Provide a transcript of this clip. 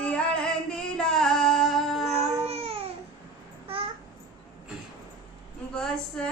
आळंदीला. बस.